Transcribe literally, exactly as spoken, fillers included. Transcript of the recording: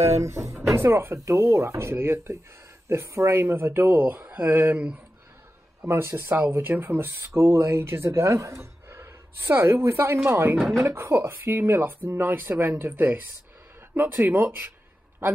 Um, these are off a door actually, the, the frame of a door. Um, I managed to salvage them from a school ages ago. So with that in mind, I'm gonna cut a few mil off the nicer end of this. Not too much. And